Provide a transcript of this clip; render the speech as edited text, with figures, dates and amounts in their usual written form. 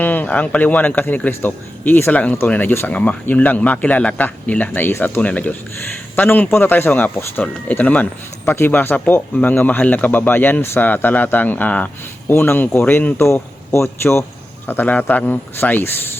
Ang paliwanag kasi ni Kristo, iisa lang ang tunay na Diyos, ang Ama. Yun lang, makilala ka nila na iisa tunay na Diyos. Tanong, punta tayo sa mga apostol. Ito naman, pakibasa po mga mahal na kababayan sa talatang Unang Korinto 8 sa talatang 6.